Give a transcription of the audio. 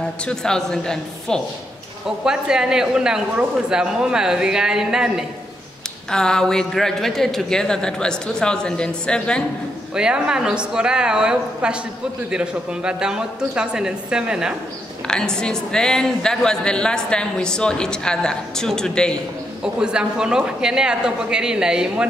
2004. Okwa tseya nee uNangula okuza mo 2004. We graduated together, that was 2007. Oya mana osikola yawo yopashiputudhilo shopombanda mo 2007. And since then, that was the last time we saw each other till today. Okuza mpono nkene ya topokele inayi mona.